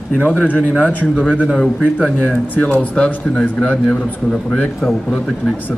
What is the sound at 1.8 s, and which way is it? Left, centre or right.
Speech, centre.